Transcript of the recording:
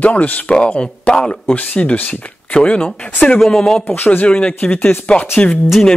Dans le sport, on parle aussi de cycle. Curieux, non? C'est le bon moment pour choisir une activité sportive dynamique.